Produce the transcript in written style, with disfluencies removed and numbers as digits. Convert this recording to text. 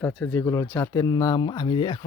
আছে যেগুলোর জাতের নাম আমি এখন।